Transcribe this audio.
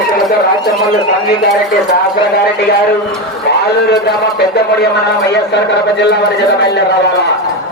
రాచమల్లు సంగీతారెడ్డి సహస్రగారెడ్డి గారు, పాలూరు గ్రామం, పెద్దముడియం మండలం, వైఎస్ఆర్ కడప జిల్లా వారి జత బయలుదేరి రావాలా.